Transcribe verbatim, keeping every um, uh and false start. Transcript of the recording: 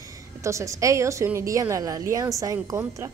Entonces ellos se unirían a la alianza en contra.